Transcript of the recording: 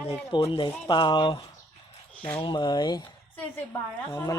เด็กปุนเด็กเปา น้องเหมย 40 บาทแล้ว น้องมะ